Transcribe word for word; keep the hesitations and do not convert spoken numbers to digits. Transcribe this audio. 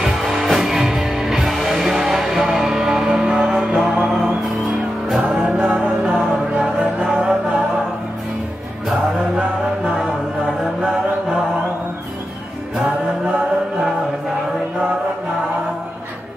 La la la la la la la la. La la la la la la la la la. La la la la la la la la. La la la la la la la la.